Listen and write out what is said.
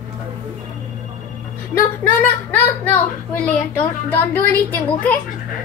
No, no, no, no, no. Really, don't do anything, okay?